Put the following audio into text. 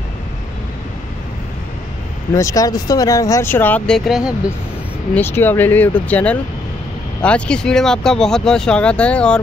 नमस्कार दोस्तों, मेरा नाम हर्ष और आप देख रहे हैं Ministry of Railway YouTube channel. आज की इस वीडियो में आपका बहुत बहुत स्वागत है। और